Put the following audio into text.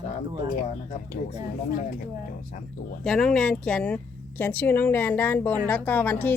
สามตัวนะครับเลขสูตรน้องแนน จอสามตัว เดี๋ยวน้องแนนเขียนชื่อน้องแนนด้านบน แล้วก็วันที่